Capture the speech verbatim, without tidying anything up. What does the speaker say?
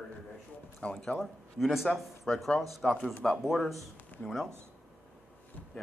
International. Helen Keller. UNICEF, Red Cross, Doctors Without Borders. Anyone else?